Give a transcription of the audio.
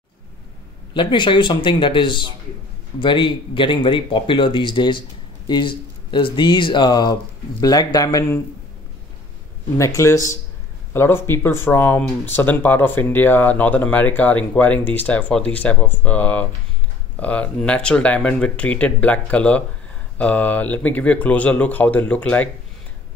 Let me show you something that is getting very popular these days is these black diamond necklace. A lot of people from southern part of India, Northern America are inquiring for these type of natural diamond with treated black color. Let me give you a closer look how they look like.